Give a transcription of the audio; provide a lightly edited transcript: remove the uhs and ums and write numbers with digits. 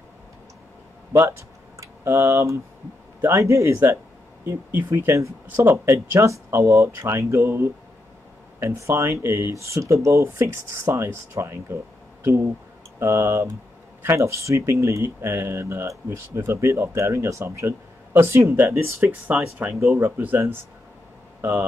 But the idea is that if we can sort of adjust our triangle and find a suitable fixed size triangle to kind of sweepingly and with a bit of daring assumption, assume that this fixed size triangle represents